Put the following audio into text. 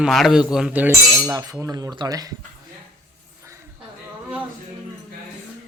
ಮಾಡಬೇಕು ಅಂತೇಳಿ ಎಲ್ಲ ಫೋನಲ್ಲಿ ನೋಡ್ತಾಳೆ.